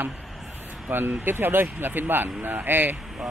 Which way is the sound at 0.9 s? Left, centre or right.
Right.